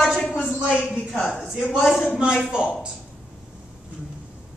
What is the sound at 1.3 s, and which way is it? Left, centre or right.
A woman's voice, centre.